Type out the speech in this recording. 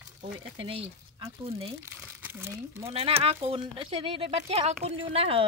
អូយអេនេះ អរគុណនេះនេះ មកណាអរគុណដូចនេះដូចបាត់ចេះអរគុណយូរណាស់។